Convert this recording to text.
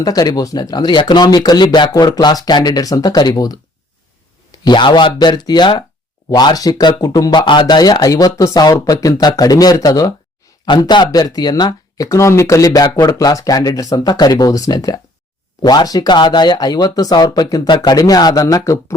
ಅಂತ ಕರಿಬಹುದು ಸ್ನೇಹಿತರೆ. ಅಂದ್ರೆ economically backward class candidates ಅಂತ ಕರಿಬಹುದು. ಯಾವ ಅಭ್ಯರ್ಥಿಯ ವಾರ್ಷಿಕ ಕುಟುಂಬ ಆದಾಯ 50,000 ರೂಪಾಯಿಕ್ಕಿಂತ ಕಡಿಮೆ ಇರ್ತದೋ ಅಂತ ಅಭ್ಯರ್ಥಿಯನ್ನ economically backward class candidates ಅಂತ ಕರಿಬಹುದು ಸ್ನೇಹಿತರೆ. ವಾರ್ಷಿಕ ಆದಾಯ 50,000 ರೂಪಾಯಿಕ್ಕಿಂತ ಕಡಿಮೆ ಆದನ್ನ.